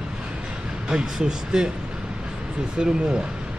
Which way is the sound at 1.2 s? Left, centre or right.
Centre.